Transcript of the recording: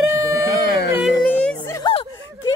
Bellissimo! Che